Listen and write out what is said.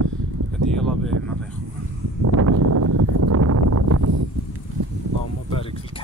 هذه هي la BM الاخوان، اللهم بارك في.